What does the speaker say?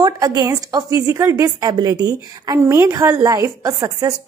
Fought against a physical disability and made her life a success.